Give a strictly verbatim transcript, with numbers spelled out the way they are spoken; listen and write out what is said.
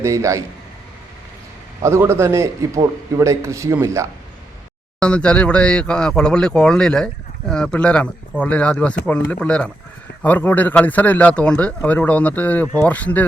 യിലായി. അതുകൊണ്ട് തന്നെ ഇപ്പോൾ ഇവിടെ കൃഷിയുമില്ല. എന്ന് വെച്ചാൽ ഇവിടെ ഈ ക- കൊളവള്ളി കോളനിയിലെ ആ, പിള്ളേരാണ്, കോളനി ആദിവാസി കോളനിയിലെ പിള്ളേരാണ്. അവർക്കിവിടെ ഒരു കളിസ്ഥലം ഇല്ലാത്തതുകൊണ്ട് അവരിവിടെ വന്നിട്ട് ഫോറസ്റ്റിന്റെ.